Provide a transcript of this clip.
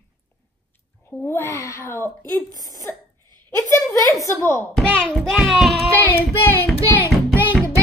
Wow, it's invincible! Bang, bang! Bang, bang, bang, bang, bang.